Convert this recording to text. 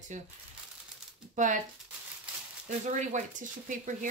To, but there's already white tissue paper here.